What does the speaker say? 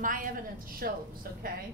My evidence shows, okay?